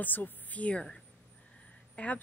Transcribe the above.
Also fear.